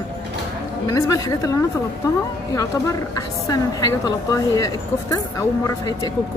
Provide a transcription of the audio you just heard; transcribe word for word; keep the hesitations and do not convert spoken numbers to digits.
بالنسبة للحاجات اللي أنا طلبتها، يعتبر أحسن حاجة طلبتها هي الكفتة. أول مرة في حياتي اكل.